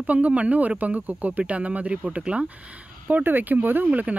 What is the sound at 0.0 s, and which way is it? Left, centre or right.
Speech, right.